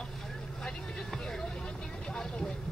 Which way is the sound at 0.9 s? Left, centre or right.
Centre.